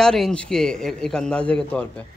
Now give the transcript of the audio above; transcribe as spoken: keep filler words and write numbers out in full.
क्या रेंज की है एक, एक अंदाजे के तौर पे?